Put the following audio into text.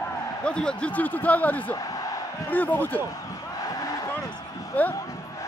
Gira ikintu tutangariza, uriyumva gute? Eh?